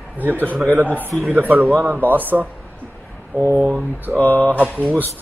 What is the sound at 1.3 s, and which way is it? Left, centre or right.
A man's voice, right.